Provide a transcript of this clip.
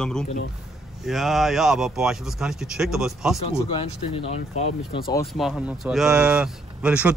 Am Runden. Genau. Ja, aber boah, ich hab das gar nicht gecheckt, aber es passt gut. Ich kann sogar einstellen in allen Farben, ich kann es ausmachen und so weiter. Ja, weil es schaut.